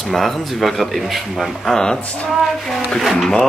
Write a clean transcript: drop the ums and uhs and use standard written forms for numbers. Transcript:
Maren, sie war gerade eben schon beim Arzt. Guten Morgen.